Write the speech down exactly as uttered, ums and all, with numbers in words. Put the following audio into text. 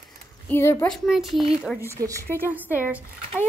Either brush my teeth or just get straight downstairs. I